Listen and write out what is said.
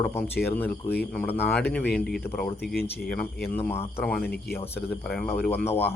ചേർന്ന് നിൽക്കുകയും നമ്മുടെ നാടിന് വേണ്ടിയിട്ട് പ്രവർത്തിക്കുകയും ചെയ്യണം എന്ന് മാത്രമാണ് എനിക്ക് ഈ അവസരത്തിൽ പറയാനുള്ളത്. അവർ വന്ന വാഹനം.